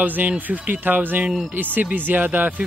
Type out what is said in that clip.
50,000, इससे भी ज़्यादा।